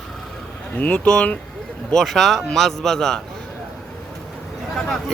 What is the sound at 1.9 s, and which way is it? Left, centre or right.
Speech, centre.